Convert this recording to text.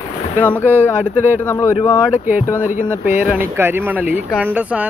ഇപ്പം നമുക്ക് അടുത്തിടെയായിട്ട് നമ്മൾ ഒരുപാട് കേട്ട് വന്നിരിക്കുന്ന പേരാണ് ഈ കരിമണൽ. ഈ കണ്ട സാധനം.